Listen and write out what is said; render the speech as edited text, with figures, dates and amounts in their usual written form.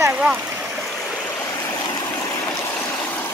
That rock.